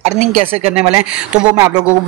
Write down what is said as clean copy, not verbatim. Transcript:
Earning कैसे करने वाले हैं, तो वो मैं आप लोगों को।